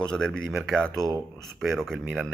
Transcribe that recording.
Cosa derby di mercato, spero che il Milan